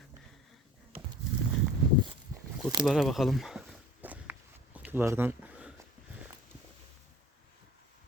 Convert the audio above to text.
Kutulara bakalım. Kutulardan.